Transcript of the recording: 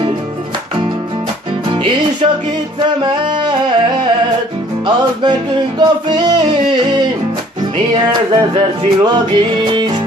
És a két szemed, az nekünk a fény, mi ez ezer csillag is.